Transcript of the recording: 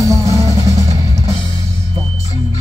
Boxing.